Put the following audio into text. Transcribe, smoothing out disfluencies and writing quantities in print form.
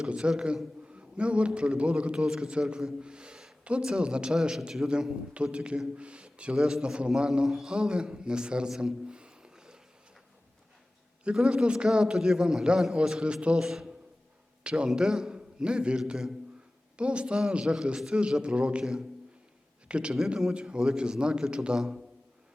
Церкви, не говорить про любов до католицької церкви, то це означає, що ті люди тут тільки тілесно, формально, але не серцем. І коли хто скаже тоді вам: "Глянь, ось Христос, чи онде", не вірте, бо встануть лжехристи, лжепророки, які чинитимуть великі знаки, чуда.